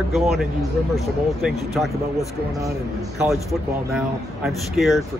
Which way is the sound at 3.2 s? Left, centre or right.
Centre.